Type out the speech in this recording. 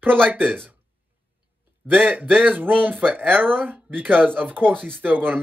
Put it like this. There's room for error because, of course, he's still going to